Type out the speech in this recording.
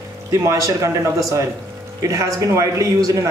the moisture content of the soil. It has been widely used in